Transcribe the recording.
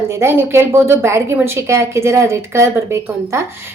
ಬಂದಿದೆ. ನೀವು ಕೇಳ್ಬೋದು, ಬ್ಯಾಡಗಿ ಮೆಣಸಿನ್ಕಾಯಿ ಹಾಕಿದ್ದೀರಾ, ರೆಡ್ ಕಲರ್ ಬರಬೇಕು ಅಂತ.